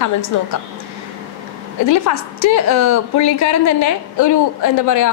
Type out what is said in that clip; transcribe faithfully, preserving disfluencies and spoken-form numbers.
Comments നോക്കാം. ഇതിൽ first പുള്ളിക്കാരൻ തന്നെ ഒരു എന്താ പറയുക.